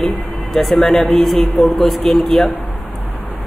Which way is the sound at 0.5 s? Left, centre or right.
Centre.